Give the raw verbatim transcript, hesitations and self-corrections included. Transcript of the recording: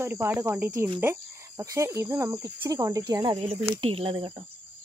ഒരുപാട് ക്വാണ്ടിറ്റി ഉണ്ട്, പക്ഷേ ഇത് നമുക്ക് ഇച്ചിരി ക്വാണ്ടിറ്റിയാണ് അവൈലബിലിറ്റി ഉള്ളത് കേട്ടോ.